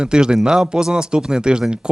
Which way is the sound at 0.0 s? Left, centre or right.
Centre.